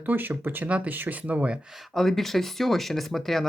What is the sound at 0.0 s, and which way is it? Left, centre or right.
Speech, right.